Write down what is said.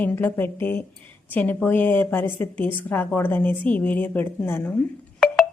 ఇంట్లో పెట్టి చనిపోయే పరిస్థితి తీసుకురాకూడదనేసి ఈ వీడియో పెడుతున్నాను.